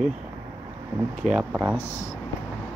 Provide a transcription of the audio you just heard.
Como que é a praça.